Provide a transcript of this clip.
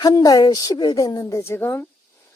한 달 10일 됐는데 지금.